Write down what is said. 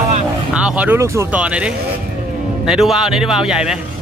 เอาขอดูลูกสูบต่อหน่อยดิ ไหนดูวาล์วไหนดูวาล์วใหญ่ไหม